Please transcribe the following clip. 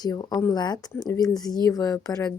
Омлет. Він з'їв перед.